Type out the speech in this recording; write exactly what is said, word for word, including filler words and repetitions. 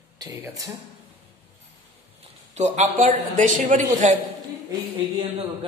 ঠিক আছে। তো আপনার দেশের বাড়ি কোথায়? এই এই।